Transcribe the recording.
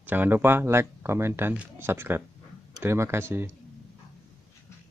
Jangan lupa like, komen, dan subscribe. Terima kasih.